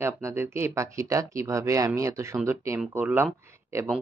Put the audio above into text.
আপনাদেরকে এই পাখিটা কিভাবে আমি এত সুন্দর টেম করলাম এবং।